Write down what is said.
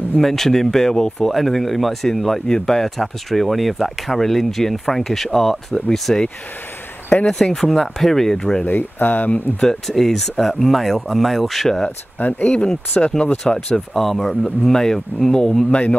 Mentioned in Beowulf, or anything that we might see in like your Bayeux Tapestry or any of that Carolingian Frankish art that we see. Anything from that period really that is male, a mail shirt, and even certain other types of armour that may have more may not